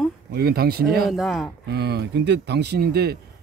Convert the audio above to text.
이건 당신이야? 나. 근데 당신인데.